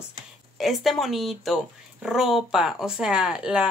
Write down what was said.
Este monito, ropa, o sea,